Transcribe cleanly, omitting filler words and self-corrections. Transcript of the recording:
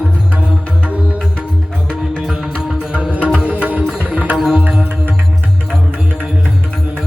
दिगंबर, आवडी निरंतर घेते ध्यान, आवडी निरंतर.